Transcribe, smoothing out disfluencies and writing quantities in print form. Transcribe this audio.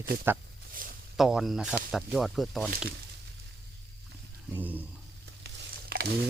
คือตัด ตอนนะครับ ตัดยอดเพื่อตอนกิ่ง นี่